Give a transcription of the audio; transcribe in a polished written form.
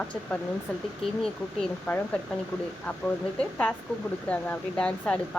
Torture பண்ணுன்னு சொல்லிட்டு கெமியை கூப்பிட்டு எனக்கு பழம் கட் பண்ணி கொடு. அப்போ வந்துட்டு டாஸ்க்கும் கொடுக்குறாங்க, அப்படியே டான்ஸ் ஆடு.